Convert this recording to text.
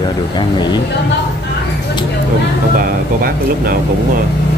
Được an nghỉ. Ông bà cô bác lúc nào cũng.